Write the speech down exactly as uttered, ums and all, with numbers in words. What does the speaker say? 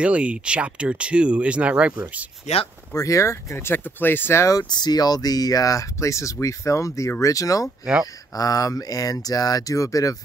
Chapter two. Isn't that right, Bruce? Yep, we're here. Gonna check the place out, see all the uh, places we filmed, the original. Yep. Um, and uh, do a bit of